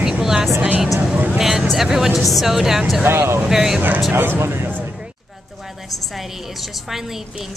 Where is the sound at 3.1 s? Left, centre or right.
Right.